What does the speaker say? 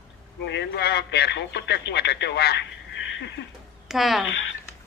บ่เห็นว่า 86 มันจะงวดแต่เจ้าว่า ค่ะ